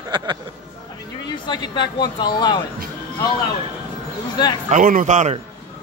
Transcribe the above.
I mean, you use Psychic back once, I'll allow it. I'll allow it. Who's next? I win with honor.